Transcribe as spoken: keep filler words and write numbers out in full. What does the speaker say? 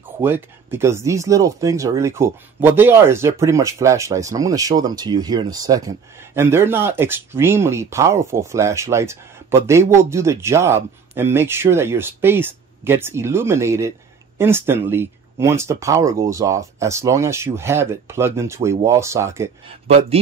Quick, because these little things are really cool. What they are is they're pretty much flashlights, and I'm gonna show them to you here in a second. And they're not extremely powerful flashlights, but they will do the job and make sure that your space gets illuminated instantly once the power goes off, as long as you have it plugged into a wall socket. But these